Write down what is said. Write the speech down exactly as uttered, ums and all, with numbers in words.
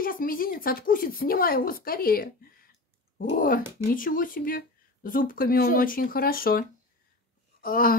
Сейчас мизинец откусит, снимай его скорее. О, ничего себе. Зубками он очень хорошо. А.